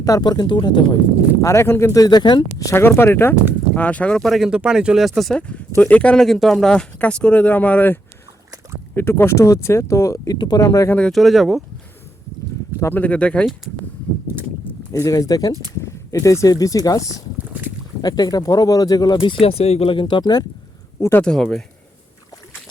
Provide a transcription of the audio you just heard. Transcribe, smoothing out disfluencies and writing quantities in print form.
তারপর কিন্তু উঠাতে হয়। আর এখন কিন্তু এই দেখেন সাগর পাড় এটা, আর সাগর পাড়ে কিন্তু পানি চলে আসতেছে। তো এই কারণে কিন্তু আমরা কাজ করে আমার একটু কষ্ট হচ্ছে। তো একটু পরে আমরা এখান থেকে চলে যাব। তো আপনাদেরকে দেখাই, এই যে গাছ দেখেন, এটা হচ্ছে বিচি গাছ। একটা একটা বড় বড় যেগুলো বিচি আছে এইগুলো কিন্তু আপনার উঠাতে হবে।